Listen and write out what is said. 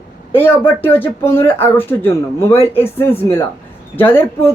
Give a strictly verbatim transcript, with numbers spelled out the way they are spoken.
এই অফারটি হচ্ছে পনেরোই আগস্টের জন্য মোবাইল এক্সচেঞ্জ মেলা। যাদের।